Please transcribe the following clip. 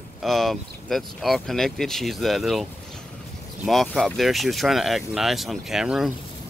That's all connected. She's that little mall cop there. She was trying to act nice on camera.